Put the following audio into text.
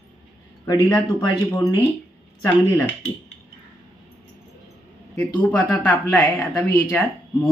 कढीला तुपाची फोडणी चांगली लागते. हे तूप आता तापलं आहे. आता मी ह्याच्यात.